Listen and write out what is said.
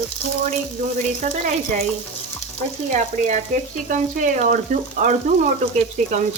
થોડીક ડુંગળી સતળાઈ જાય પછી આપણે આ કેપ્સિકમ છે, અડધું અડધું મોટું કેપ્સિકમ.